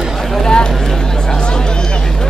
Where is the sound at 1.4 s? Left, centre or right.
Left.